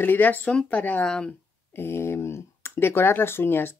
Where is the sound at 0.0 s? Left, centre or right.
Left.